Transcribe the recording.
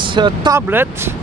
Tablet.